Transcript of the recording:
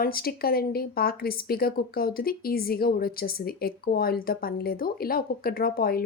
Non stick కదండి, బాగా క్రిస్పీగా కుక్ అవుతుంది, ఈజీగా ఉడొచ్చేస్తుంది. ఎక్కువ ఆయిల్తో పని లేదు. ఇలా ఒక్కొక్క డ్రాప్ ఆయిల్.